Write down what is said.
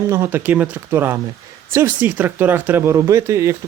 Такими тракторами. Це в всіх тракторах треба робити, як то.